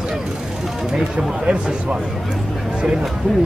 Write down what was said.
Die Menschen moet ergens was. Zijn naartoe.